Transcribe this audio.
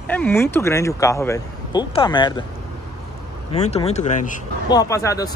É muito grande o carro, velho. Puta merda. Muito, muito grande. Bom, rapaziada, é o